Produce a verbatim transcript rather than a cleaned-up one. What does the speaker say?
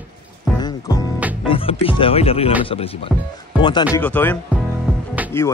¿Eh? Con una pista de baile arriba de la mesa principal. ¿Cómo están, chicos? ¿Todo bien? Y bueno.